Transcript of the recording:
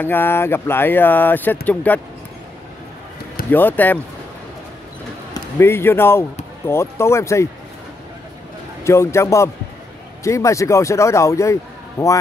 Gặp lại set chung kết giữa tem Mizuno của Tú MC Trường Trắng Bơm. Chí Mexico sẽ đối đầu với Hoàng.